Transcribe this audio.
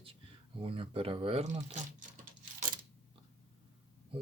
Вуньо перевернуто.